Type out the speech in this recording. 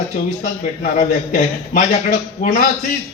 24 तास भेटणारा व्यक्ती आहे. माझ्याकडं कोणाचीच.